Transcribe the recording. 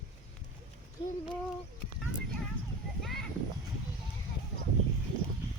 খেলবো।